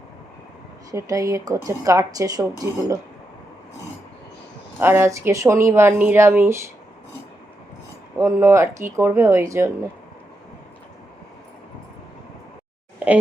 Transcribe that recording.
সেটা ইয়ে করছে, কাটছে সবজিগুলো। আর আজকে শনিবার নিরামিষ, অন্য আর কি করবে ওই জন্যে। এই।